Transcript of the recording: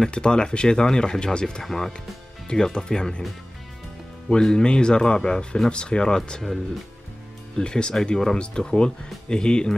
انك تطالع في شيء ثاني راح الجهاز يفتح معك، تقدر تطفيها من هنا. والميزة الرابعة في نفس خيارات ال Face ID ورمز الدخول هي.